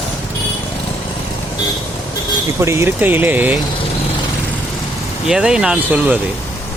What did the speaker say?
இப்படி இருக்கையிலே எதை நான் சொல்வது?